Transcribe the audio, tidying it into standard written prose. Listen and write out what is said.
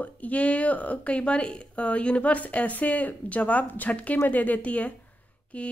ये कई बार यूनिवर्स ऐसे जवाब झटके में दे देती है कि।